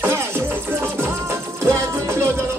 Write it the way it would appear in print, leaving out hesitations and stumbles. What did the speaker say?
Hey. Boy, green blood.